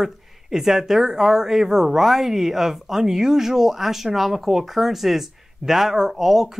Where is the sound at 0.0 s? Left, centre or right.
Centre.